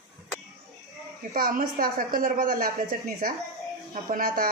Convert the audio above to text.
हे पहा, मस्त असा कलर बदलला आपल्या चटणीचा. आपण आता.